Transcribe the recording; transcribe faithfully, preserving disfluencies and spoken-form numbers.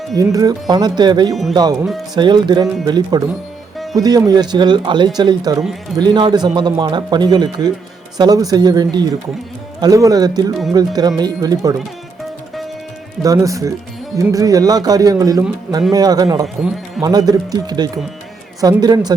இன்று பண தேவை உண்டாகும். செயல்திறன் வெளிப்படும். புதிய முயற்சிகள் அலைச்சலை தரும். வெளிநாடு சம்பந்தமான பணிகளுக்கு செலவு செய்ய வேண்டி இருக்கும். அலுவலகத்தில் உங்கள் திறமை வெளிப்படும். தனுசு, இன்று எல்லா காரியங்களிலும் நன்மையாக நடக்கும். மன திருப்தி கிடைக்கும். சந்திரன்.